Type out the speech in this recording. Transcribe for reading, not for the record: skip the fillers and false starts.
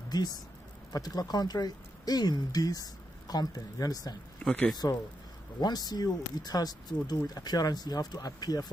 This particular country in this company. You understand? Okay. So once it has to do with appearance, you have to appear.